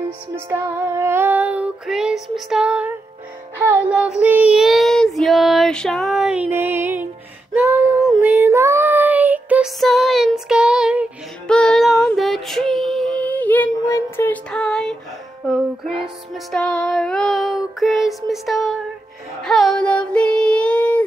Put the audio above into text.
Christmas star, oh Christmas star, how lovely is your shining, not only like the sun and sky, but on the tree in winter's time. Oh Christmas star, oh Christmas star, how lovely is